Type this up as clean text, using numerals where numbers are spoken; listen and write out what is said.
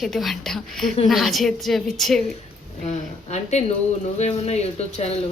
చేతి వంట నా చేతి చేపించేది. అంటే నువ్వేమన్నా యూట్యూబ్ ఛానల్.